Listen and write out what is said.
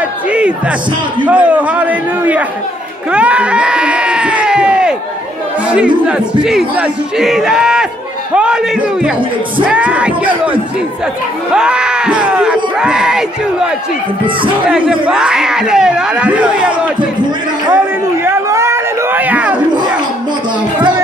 Jesus. Oh, hallelujah. Glory. Jesus, Jesus, Jesus. Hallelujah. Thank you, Lord Jesus. Oh, I praise you, Lord Jesus. Magnify it. Hallelujah, Lord Jesus. Hallelujah, Lord. Hallelujah. You are our mother.